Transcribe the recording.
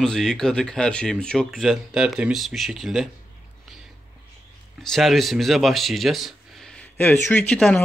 Yıkadık. Her şeyimiz çok güzel, tertemiz bir şekilde servisimize başlayacağız. Evet, şu iki tane.